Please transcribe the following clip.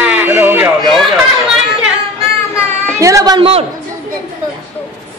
चलो हो गया हो गया हो गया। ये लो, वन मोर।